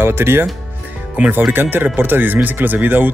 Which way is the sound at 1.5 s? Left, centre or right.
Right.